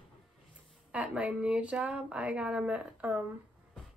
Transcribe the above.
At my new job, I got them at